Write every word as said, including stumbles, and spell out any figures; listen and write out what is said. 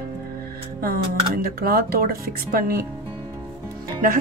இந்த கிளாத்தோட ஃபிக்ஸ் பண்ணி.